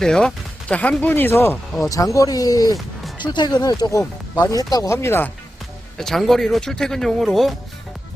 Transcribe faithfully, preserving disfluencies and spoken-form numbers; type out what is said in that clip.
자, 한 분이서 어, 장거리 출퇴근을 조금 많이 했다고 합니다. 장거리로 출퇴근용으로.